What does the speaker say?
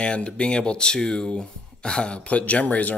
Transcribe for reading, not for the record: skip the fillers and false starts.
And being able to put Gemrazer